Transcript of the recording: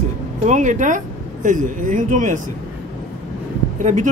এবং এটা এই যে এখানে জমে আছে, এটা ভিতর।